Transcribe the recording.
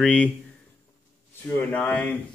3, 209.